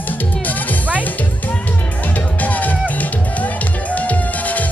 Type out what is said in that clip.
Right.